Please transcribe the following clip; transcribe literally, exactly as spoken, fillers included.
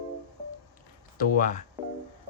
ตัว